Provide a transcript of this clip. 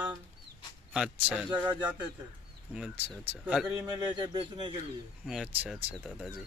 अच्छा। सब जगह जाते थे। अच्छा। टोकरी में लेके बेचने के लिए। अच्छा दादाजी।